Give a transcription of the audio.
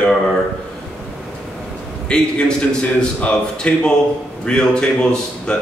There are 8 instances of table, real tables that